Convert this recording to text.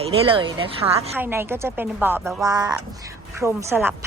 ได้เลยนะคะ ภายในก็จะเป็นเบาะแบบว่าพรมสลับ